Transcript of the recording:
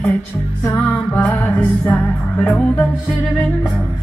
Catch somebody's eye, but all that should have been.